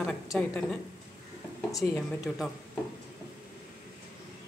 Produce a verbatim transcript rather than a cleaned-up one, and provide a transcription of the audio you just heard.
കറക്റ്റായിട്ട് തന്നെ ചെയ്യാൻ പറ്റും കേട്ടോ.